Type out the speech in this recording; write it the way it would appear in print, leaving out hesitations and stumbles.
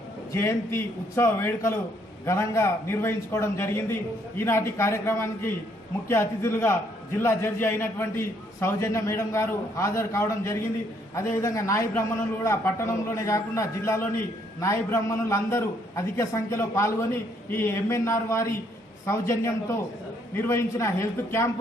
జయంతి ఉత్సవ వేడుకలు ఘనంగా నిర్వహించుకోవడం జరిగింది. ఈనాటి కార్యక్రమానికి ముఖ్య అతిథులుగా జిల్లా జడ్జి అయినటువంటి సౌజన్య మేడం గారు హాజరు కావడం జరిగింది. అదేవిధంగా నాయి బ్రాహ్మణులు కూడా పట్టణంలోనే కాకుండా జిల్లాలోని నాయి బ్రాహ్మణులు అందరూ అధిక సంఖ్యలో పాల్గొని ఈ ఎంఎన్ఆర్ వారి సౌజన్యంతో నిర్వహించిన హెల్త్ క్యాంప్.